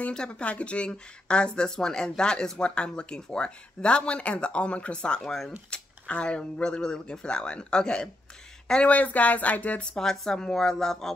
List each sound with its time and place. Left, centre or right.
0.1 s speech: centre
5.2 s speech: centre
5.7 s speech: left
8.9 s speech: left
9.8 s speech: centre